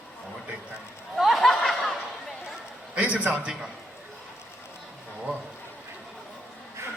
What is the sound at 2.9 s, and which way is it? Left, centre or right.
Speech, right.